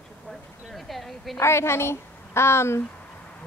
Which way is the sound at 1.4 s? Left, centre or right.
Left.